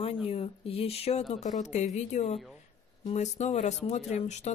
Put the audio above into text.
Еще одно короткое видео. Мы снова рассмотрим, что